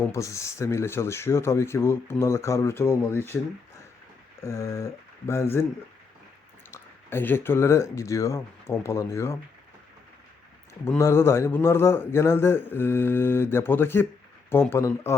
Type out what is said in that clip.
Pompası sistemiyle çalışıyor. Tabii ki bunlarda karbüratör olmadığı için benzin enjektörlere gidiyor, pompalanıyor. Bunlarda da aynı. Bunlarda genelde depodaki pompanın